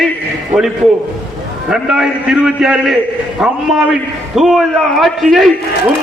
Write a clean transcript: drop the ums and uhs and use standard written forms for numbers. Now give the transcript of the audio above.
ஒழிப்போம். 2026 அம்மாவின் தூய ஆட்சியை.